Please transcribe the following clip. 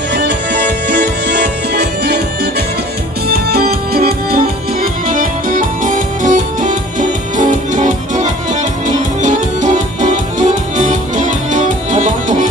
(no speech)